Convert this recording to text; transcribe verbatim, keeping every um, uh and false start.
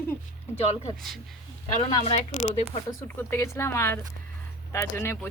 জল খাচ্ছি, কারণ আমরা একটু রোদে ফটোশ্যুট করতে গেছিলাম আর তার জন্যে।